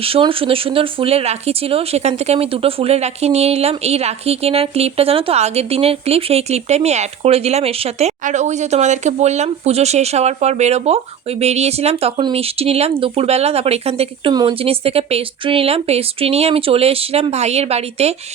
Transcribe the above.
ভীষণ সুন্দর সুন্দর ফুলের রাখি ছিল, সেখান থেকে আমি দুটো ফুলের রাখি নিয়ে নিলাম। এই রাখি কেনার ক্লিপটা জানো তো আগের দিনের ক্লিপ, সেই ক্লিপটা আমি অ্যাড করে দিলাম এর সাথে। আর ওই যে তোমাদেরকে বললাম পুজো শেষ হওয়ার পর বেরোবো, ওই বেরিয়েছিলাম, তখন মিষ্টি নিলাম দুপুরবেলা। তারপর এখান থেকে একটু মনজিনিস থেকে পেস্ট্রি নিলাম। পেস্ট্রি নিয়ে আমি চলে এসেছিলাম ভাইয়ের বাড়িতে।